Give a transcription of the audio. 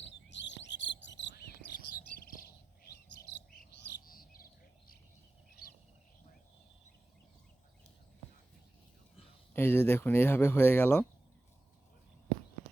এই যে দেখুন, এইভাবে হয়ে গেল।